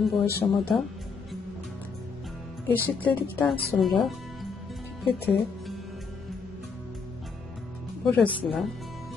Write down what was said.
Bu aşamada. Eşitledikten sonra pipeti burasına.